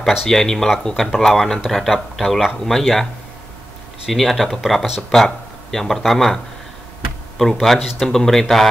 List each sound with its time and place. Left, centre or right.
0.0 s speech: centre
4.1 s speech: centre